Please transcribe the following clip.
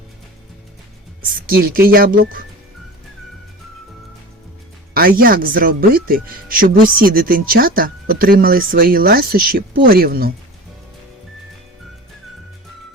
Скільки яблук? А як зробити, щоб усі дитинчата отримали свої ласощі порівну?